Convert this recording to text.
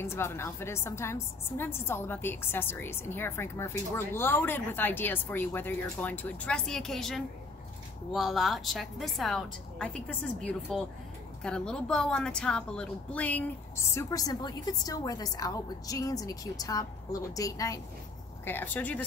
About an outfit is sometimes it's all about the accessories. And here at Frank Murphy, we're loaded with ideas for you, whether you're going to a dressy occasion. Voila, check this out. I think this is beautiful. Got a little bow on the top, a little bling, super simple. You could still wear this out with jeans and a cute top, a little date night. Okay, I've showed you this.